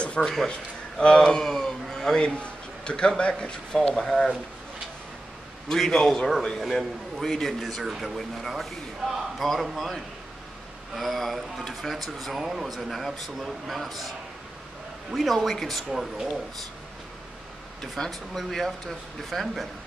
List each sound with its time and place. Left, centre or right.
0.0 s a sound: left
1.0 s speech: centre
2.2 s a man's voice: left
3.9 s a man's voice: centre
5.7 s a man's voice: centre
15.1 s a man's voice: centre
15.9 s speech: centre
18.0 s a man's voice: centre